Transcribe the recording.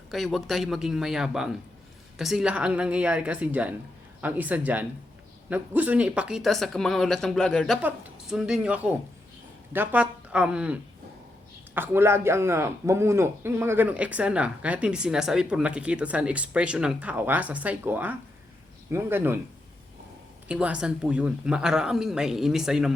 Kaya huwag tayo maging mayabang. Kasi lahat ang nangyayari kasi dyan, ang isa dyan, na gusto niya ipakita sa mga lahat ng vlogger, dapat sundin niyo ako. Dapat ako lagi ang mamuno. Yung mga ganong eksena, kahit hindi sinasabi pero nakikita sa expression ng tao, ha, sa psycho, ha? Yung ganon. Iwasan po yun. Maraming maiinis sa'yo ng